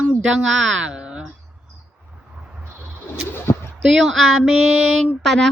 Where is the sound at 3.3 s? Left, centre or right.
Left.